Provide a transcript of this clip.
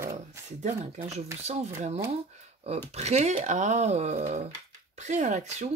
C'est dingue, hein, je vous sens vraiment prêt à l'action.